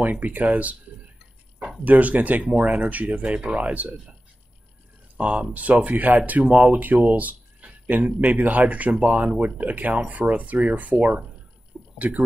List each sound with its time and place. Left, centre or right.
0.0 s speech: right
1.9 s speech: right
5.1 s speech: right
11.7 s a sound: centre